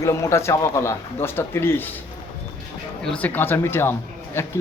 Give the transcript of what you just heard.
এগুলো মোটা চাপা কলা 10টা 30। এগুলো হচ্ছে কাঁচা মিঠে আম 1 কিলো।